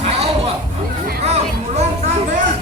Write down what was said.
ก้าวสู่โลกสากล